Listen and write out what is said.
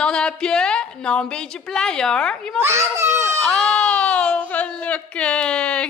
Dan heb je, nou een beetje blijer. Je mag weer opnieuw. Oh, gelukkig.